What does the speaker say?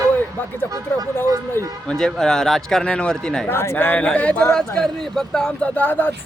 होय, बाकीचा कुत्रा कुणावच नाही. म्हणजे राजकारण्यांवरती नाही. राजकारणी काय तर राजकारणी, फक्त आमचा दादाच.